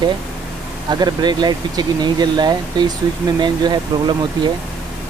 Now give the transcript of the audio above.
है। अगर brake light पीछे की नहीं जल रहा है तो इस स्विच में मेन जो है प्रॉब्लम होती है।